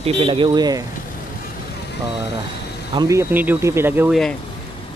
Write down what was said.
Duty पे लगे हुए हैं और हम भी अपनी ड्यूटी पे लगे हुए हैं।